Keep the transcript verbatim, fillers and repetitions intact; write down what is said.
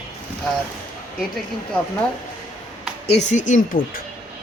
আর এটা কিন্তু আপনার এসি ইনপুট।